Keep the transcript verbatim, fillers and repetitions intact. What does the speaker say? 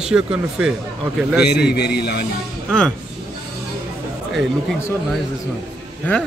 Kunafe. Okay, let's see. Very, very lani. Huh. Hey, looking so nice this one. Huh?